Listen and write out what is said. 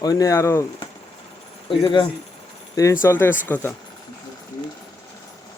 ওই নিয়ে আরো ওই জায়গা প্রিন্ট চলতে গেছে কথা।